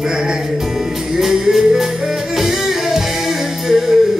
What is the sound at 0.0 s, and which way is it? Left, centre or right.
Music, centre.